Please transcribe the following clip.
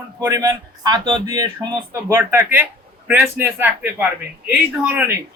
পরিমাণ আতর দিয়ে সমস্ত ঘরটাকে ফ্রেশনেস রাখতে পারবেন। এই ধরনের।